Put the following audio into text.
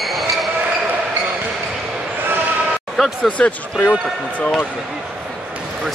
Kako se osjećaš prije utakmice ovakve?